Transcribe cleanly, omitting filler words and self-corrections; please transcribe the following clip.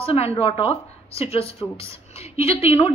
And rot of citrus fruits. ये जो तीनों